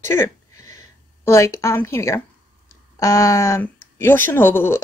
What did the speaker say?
Too. Like, here we go. Yoshinobu.